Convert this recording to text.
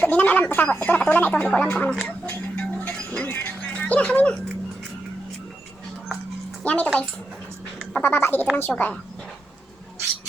Di namin alam, basta ito na, patulan na ito. Hindi ko alam kung ano. Ayan. Ina, kamay na. Yummy ito, guys. Pampababa din ito ng sugar.